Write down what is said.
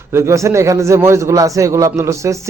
দেখতে পাচ্ছেন এখানে যে মরিচগুলো আছে এগুলো আপনার হচ্ছে।